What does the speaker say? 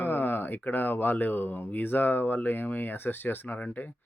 ఇక్కడ వాళ్ళు వీసా వాళ్ళు ఏమి అసెస్ చేస్తున్నారంటే.